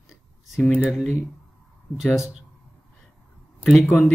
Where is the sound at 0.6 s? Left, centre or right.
Left.